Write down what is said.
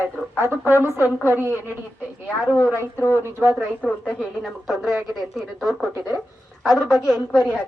ಇದ್ರು. ಅದು police enquiry ನಡೆಯುತ್ತೆ. ಈಗ ಯಾರು ರೈತರು, ನಿಜವಾದ ರೈತರು ಅಂತ ಹೇಳಿ ನಮ್ಗೆ ತೊಂದರೆ ಆಗಿದೆ ಅಂತ ಏನು ದೂರ್ ಕೊಟ್ಟಿದ್ದಾರೆ, ಅದ್ರ ಬಗ್ಗೆ ಎನ್ಕ್ವೈರಿ.